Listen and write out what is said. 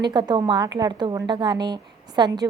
మౌనికతో మాట్లాడుతూ ఉండగానే సంజు.